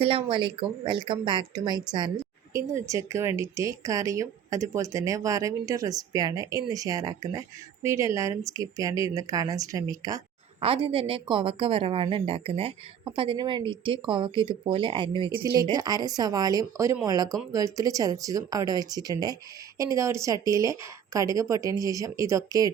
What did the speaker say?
അസ്സലാമു അലൈക്കും, welcome back to my channel. ഇന്ന് ഉച്ചയ്ക്ക് വേണ്ടിയിട്ട് കറിയും അതുപോലെ തന്നെ വറവിന്റെ റെസിപ്പിയാണ് ഇന്ന് ഷെയർ ആക്കുന്നത്. വീഡിയോ എല്ലാവരും സ്കിപ്പ് ചെയ്യാണ്ട് ഇരുന്ന് കാണാൻ ശ്രമിക്കുക. ആദ്യം തന്നെ കോവക്ക വറവാണ് ഉണ്ടാക്കുന്നത്. അപ്പോൾ അതിന് വേണ്ടിയിട്ട് കോവക്ക ഇതുപോലെ അരിഞ്ഞു വെച്ചിട്ടുണ്ട്. ഇതിലേക്ക് അര സവാളയും ഒരു മുളകും വെളുത്തുള്ളി ചതച്ചതും അവിടെ വെച്ചിട്ടുണ്ട്. ഇനി ഇതാ ഒരു ചട്ടിയിൽ കടുക് പൊട്ടിയതിന് ശേഷം ഇതൊക്കെ.